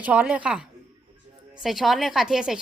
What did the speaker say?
ช้อนเลยค่ะ ใส่ช้อนเลยค่ะ เทใส่